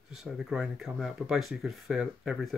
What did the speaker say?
Just so the grain had come out, but basically you could feel everything.